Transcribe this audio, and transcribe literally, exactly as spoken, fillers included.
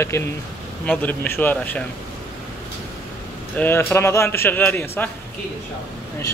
لكن نضرب مشوار عشان آه، في رمضان أنتم شغالين صح؟ أكيد ان شاء الله. إن.